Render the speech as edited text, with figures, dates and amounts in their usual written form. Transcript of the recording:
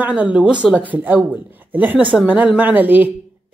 اللي وصلك في الأول اللي إحنا سميناه المعنى الايه؟